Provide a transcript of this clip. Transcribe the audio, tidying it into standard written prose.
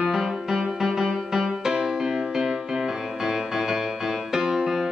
(no speech)